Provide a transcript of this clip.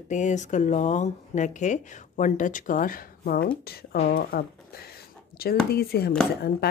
हैं इसका long neck है, one touch car mount. और अब जल्दी से हम इसे अनपैक।